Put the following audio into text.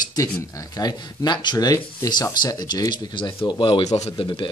Didn't, okay? Naturally, this upset the Jews because they thought, well, we've offered them a bit